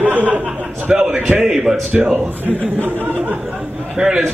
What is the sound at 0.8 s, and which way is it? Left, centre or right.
Speech, centre.